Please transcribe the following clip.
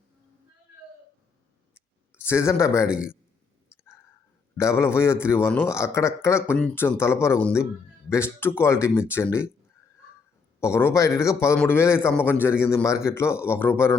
Syngenta Byadgi 5531. అక్కడక్కడ కొంచెం తలపర ఉంది. బెస్ట్ క్వాలిటీ మిర్చి అండి. ₹1 రేటుగా 13,000 అయితే అమ్మకం జరిగింది మార్కెట్లో. ₹1.